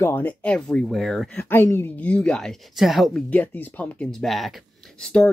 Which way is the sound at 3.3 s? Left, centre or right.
Left.